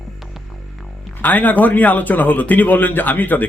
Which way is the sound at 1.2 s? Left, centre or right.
Left.